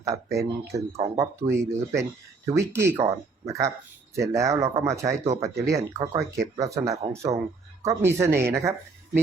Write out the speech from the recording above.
ตัดเป็นกึ่งของบ๊อบทุยหรือเป็นทวิกกี้ก่อนนะครับ เสร็จแล้วเราก็มาใช้ตัวปัตเตเลี่ยนค่อยๆเก็บลักษณะของทรง ก็มีเสน่ห์นะครับมี